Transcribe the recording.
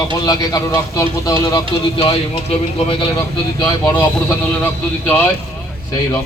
কখন লাগে? কারো রক্ত অল্পতা হলে রক্ত দিতে হয়, হিমোগ্লোবিন কমে গেলে রক্ত দিতে হয়, বড় অপারেশন হলে রক্ত দিতে হয়। সেই রক্ত।